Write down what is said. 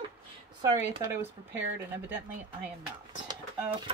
Sorry, I thought I was prepared, and evidently I am not. Okay.